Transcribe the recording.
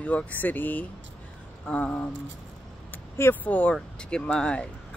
York City. Here to get my